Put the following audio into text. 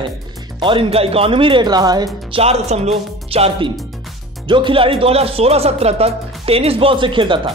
और इनका economy rate रहा है 4.43। जो खिलाड़ी 2016-17 तक टेनिस बॉल से खेलता था।